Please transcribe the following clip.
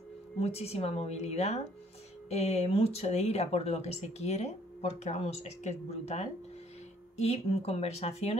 Muchísima movilidad, mucho de ira por lo que se quiere, porque vamos, es que es brutal. Y conversaciones.